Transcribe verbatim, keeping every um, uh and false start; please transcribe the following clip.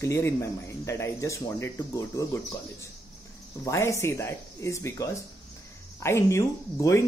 Clear in my mind that I just wanted to go to a good college. Why I say that is because I knew going.